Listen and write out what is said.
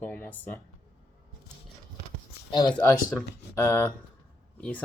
Olmazsa. Evet, açtım. İnsan